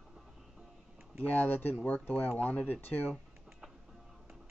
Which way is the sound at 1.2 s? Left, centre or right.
Left.